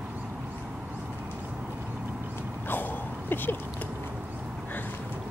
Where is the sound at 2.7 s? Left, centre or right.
Left.